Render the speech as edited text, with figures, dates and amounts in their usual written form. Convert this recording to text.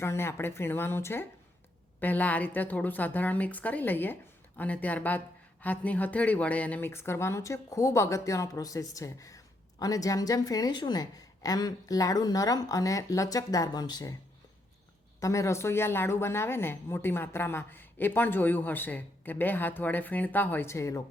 મિશ્રણને આપણે ફીણવાનું છે. પહેલાં આ રીતે થોડું સાધારણ મિક્સ કરી લઈએ અને ત્યારબાદ હાથની હથેળી વડે એને મિક્સ કરવાનું છે. ખૂબ અગત્યનો પ્રોસેસ છે અને જેમ જેમ ફીણીશું ને એમ લાડુ નરમ અને લચકદાર બનશે. તમે રસોઈયા લાડુ બનાવે ને મોટી માત્રામાં એ પણ જોયું હશે કે બે હાથ વડે ફીણતા હોય છે એ લોકો.